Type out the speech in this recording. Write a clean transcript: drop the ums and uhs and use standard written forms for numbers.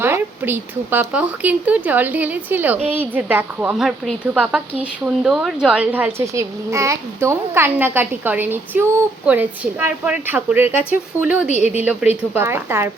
আর পৃথু পাপাও কিন্তু জল ঢেলেছিল। এই যে দেখো আমার পৃথু পাপা কি সুন্দর জল ঢালছে শিবলিঙ্গে, একদম কান্নাকাটি করেনি, চুপ করেছিল। তারপরে ঠাকুরের কাছে ফুলও দিয়ে দিল পৃথু পাপা। তারপর।